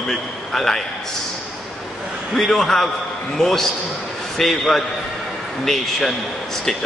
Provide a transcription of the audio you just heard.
Alliance. We don't have most favored nation status.